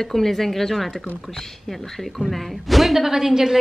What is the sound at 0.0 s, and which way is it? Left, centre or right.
Speech, centre.